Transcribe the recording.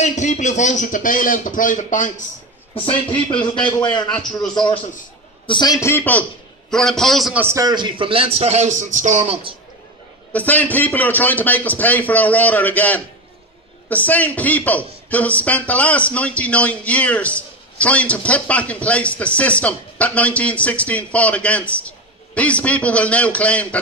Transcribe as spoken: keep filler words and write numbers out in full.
Same people who voted to bail out the private banks, the same people who gave away our natural resources, the same people who are imposing austerity from Leinster House and Stormont, the same people who are trying to make us pay for our water again, the same people who have spent the last ninety-nine years trying to put back in place the system that nineteen sixteen fought against. These people will now claim that